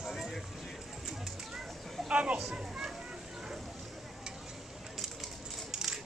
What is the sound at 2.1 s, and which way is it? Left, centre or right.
Speech, right.